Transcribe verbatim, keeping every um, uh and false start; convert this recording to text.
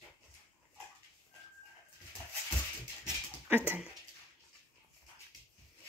Attends.